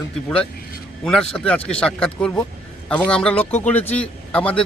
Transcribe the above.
ত্রিপুরায়, ওনার সাথে আজকে সাক্ষাৎ করব। এবং আমরা লক্ষ্য করেছি আমাদের।